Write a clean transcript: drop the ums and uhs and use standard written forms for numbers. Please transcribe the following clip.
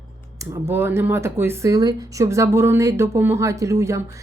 Бо нема такої сили, щоб заборонити допомагати людям.